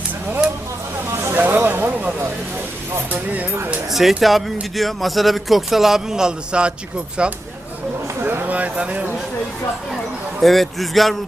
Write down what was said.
Yaralan oğlum adam. Seyit abim gidiyor. Masada bir Köksal abim kaldı. Saatçi Köksal. Evet, Rüzgar.